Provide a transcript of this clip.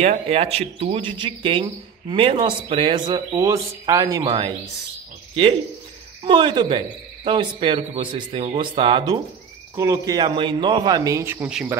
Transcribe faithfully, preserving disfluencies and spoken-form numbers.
É a atitude de quem menospreza os animais, ok? Muito bem, então espero que vocês tenham gostado. Coloquei a mãe novamente com timbragem.